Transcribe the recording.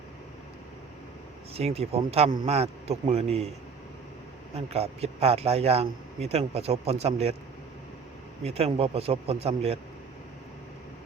สิ่งที่ผมทำมาทุกมื้อนี้ มันก็ผิดพลาดหลายอย่าง มีเทิงประสบผลสำเร็จ มีเทิงบ่ประสบผลสำเร็จ